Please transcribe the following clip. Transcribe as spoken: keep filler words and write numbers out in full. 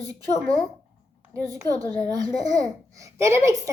Gözüküyor mu? Gözüküyordur herhalde. Denemek istedim.